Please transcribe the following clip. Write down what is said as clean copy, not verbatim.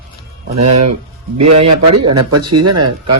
અને બે અહીંયા પાડી અને પછી છે ને.